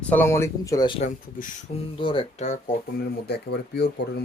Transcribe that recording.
সালামু আলাইকুম, চলে আসলাম খুবই সুন্দর একটা কটনের মধ্যে, একেবারে পিওর কটনের।